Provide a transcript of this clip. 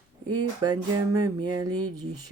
I będziemy mieli dziś.